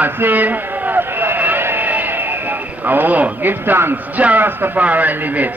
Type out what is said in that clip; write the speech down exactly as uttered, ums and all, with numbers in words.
See? Oh, give thanks. Jah Rastafari live it.